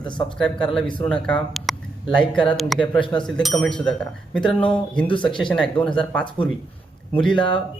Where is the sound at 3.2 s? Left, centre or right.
Centre.